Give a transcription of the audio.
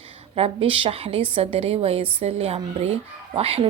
ரப்பி ஷ்ரஹ்லி சத்ரி வயஸ்ஸிர்லி அம்ரி வஹ்லுல்.